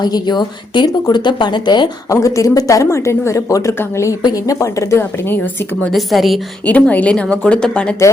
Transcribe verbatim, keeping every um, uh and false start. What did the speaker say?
ஐயோ, திரும்ப கொடுத்த பணத்தை அவங்க திரும்ப தரமாட்டேன்னு வேற போட்டிருக்காங்களே, இப்போ என்ன பண்றது அப்படின்னு யோசிக்கும் போது, சரி இருமயிலே, நம்ம கொடுத்த பணத்தை.